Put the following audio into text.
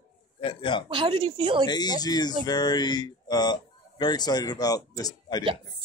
Yeah. How did you feel? Like, AEG is very, very excited about this idea. Yes.